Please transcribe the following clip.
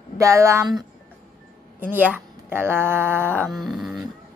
Dalam ini ya, dalam.